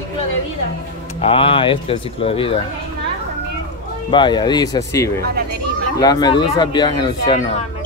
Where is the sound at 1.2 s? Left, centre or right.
Left.